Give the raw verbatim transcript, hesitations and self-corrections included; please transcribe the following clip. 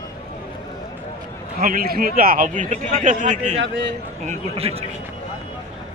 আমি লিখে মধ্যে আবু ঠিক আছে নাকি? অঙ্কুর।